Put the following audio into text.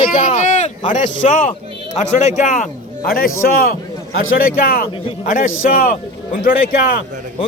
টাকা, 250, 800 টাকা, 250, 800 টাকা, 250, 15 টাকা।